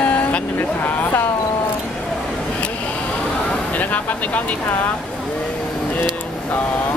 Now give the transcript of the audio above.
แป๊บนึงนะครับ สอง เดี๋ยวนะครับแป๊บนึงกล้องนี้ครับ 1 2